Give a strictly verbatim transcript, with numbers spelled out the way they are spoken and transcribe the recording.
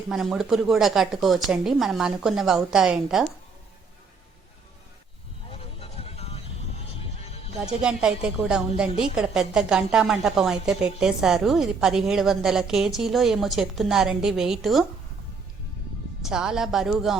మనం ముడుపులు కూడా కట్టుకోవచ్చండి, మనం అనుకున్నవి అవుతాయంట. గజగంట అయితే కూడా ఉందండి. ఇక్కడ పెద్ద గంటా మంటపం అయితే పెట్టేశారు. ఇది పదిహేడు వందల కేజీలో ఏమో చెప్తున్నారండి వెయిట్, చాలా బరువుగా.